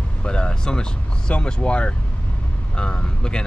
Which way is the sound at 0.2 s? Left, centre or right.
Left.